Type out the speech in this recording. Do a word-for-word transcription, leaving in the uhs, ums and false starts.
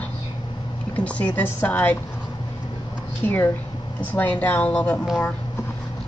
You can see this side here is laying down a little bit more.